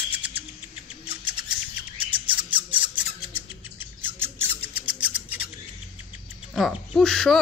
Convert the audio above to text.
Ó, puxou.